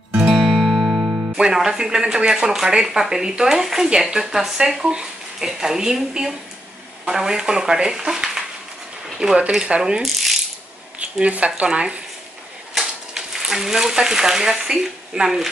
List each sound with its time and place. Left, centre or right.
0.2 s music: centre
1.3 s speech: centre
9.5 s speech: centre
11.2 s speech: right
12.7 s speech: centre